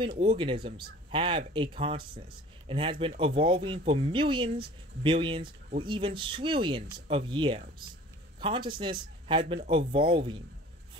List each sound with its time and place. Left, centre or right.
0.2 s a man's voice: centre